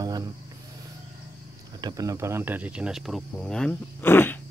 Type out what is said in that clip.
Ada penebangan dari Dinas Perhubungan.